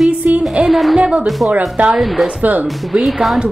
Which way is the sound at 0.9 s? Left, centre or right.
Right.